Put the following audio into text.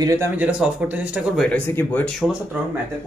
ভিডিওতে আমি যেটা সলভ করতে চেষ্টা করবো এটা হচ্ছে কি বুয়েট 16-17 ম্যাথের।